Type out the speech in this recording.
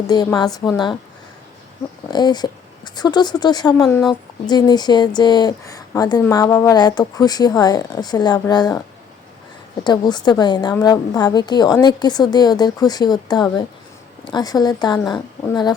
দিয়ে মাছ ভুনা, এই ছোটো ছোটো সামান্য জিনিসে যে আমাদের মা বাবারা এত খুশি হয়, আসলে আমরা এটা বুঝতে পারি না। আমরা ভাবি কি অনেক কিছু দিয়ে ওদের খুশি করতে হবে, আসলে তা না। ওনারা।